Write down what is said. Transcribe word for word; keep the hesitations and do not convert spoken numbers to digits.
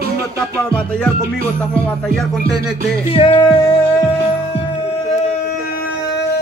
Tú no estás para batallar conmigo, estás para batallar con T N T. Yeah.